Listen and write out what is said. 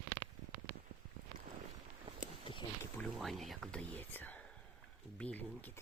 Тихеньке полювання, як вдається. Біленькі.